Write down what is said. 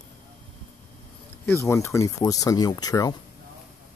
Here's 124 Sunny Oak Trail.